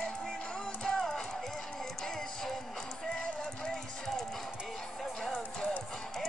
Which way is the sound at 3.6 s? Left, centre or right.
Centre.